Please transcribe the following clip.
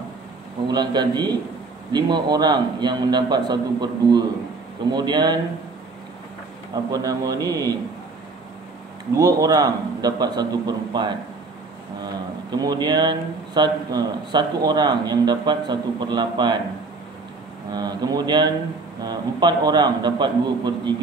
Mengulang kaji, 5 orang yang mendapat 1/2. Kemudian apa nama ni, 2 orang dapat 1/4. Kemudian 1 orang yang dapat 1/8. Kemudian 4 orang dapat 2/3.